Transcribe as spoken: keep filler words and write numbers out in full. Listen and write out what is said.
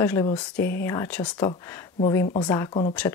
Trpělivosti. Já často mluvím o zákonu.